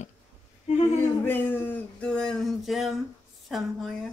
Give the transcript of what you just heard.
You've been doing gym somewhere?